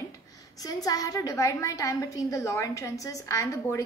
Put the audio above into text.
Since I had to divide my time between the law entrances and the board